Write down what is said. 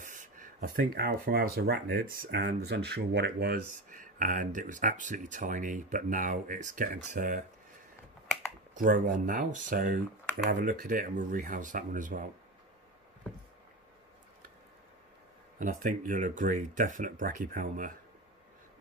I think out from House Arachnids, and was unsure what it was, and it was absolutely tiny, but now it's getting to grow on now, so we'll have a look at it and we'll rehouse that one as well. And I think you'll agree, definite Brachypelma.